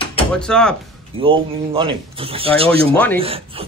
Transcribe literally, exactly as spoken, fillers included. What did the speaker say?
What's up? You owe me money. I owe you money?